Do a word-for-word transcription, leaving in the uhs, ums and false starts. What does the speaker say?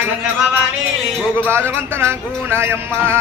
గంగ భవాని. భోగు బాధవంత నాకు నాయమ్మ.